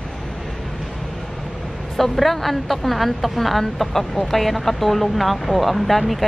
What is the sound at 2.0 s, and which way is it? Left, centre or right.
A woman's voice, centre.